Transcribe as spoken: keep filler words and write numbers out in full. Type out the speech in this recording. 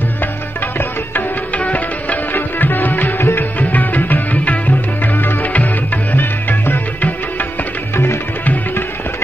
(no speech)